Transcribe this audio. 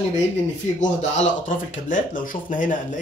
يبين لي ان في جهد على أطراف الكابلات. لو شفنا هنا هنلاقي.